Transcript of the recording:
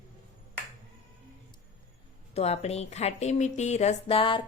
તો આપણી ખાટી મીઠી રસદાર.